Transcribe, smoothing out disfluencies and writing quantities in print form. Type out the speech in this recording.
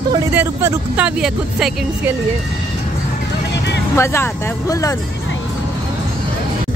थोड़ी देर ऊपर रुकता भी है कुछ सेकंड्स के लिए, मजा आता है फुल ऑन।